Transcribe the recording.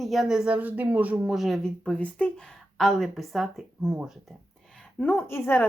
Я не завжди можу, може, відповісти, але писати можете. Ну і зараз.